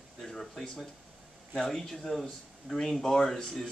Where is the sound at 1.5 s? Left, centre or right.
Centre.